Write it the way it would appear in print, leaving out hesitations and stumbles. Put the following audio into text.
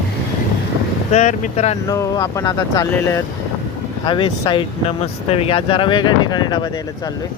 तर मित्रांनो, आपण आता चाललेलो आहेत हवे साईडनं मस्तपैकी. आज जरा वेगळ्या ठिकाणी डबा द्यायला चाललोय.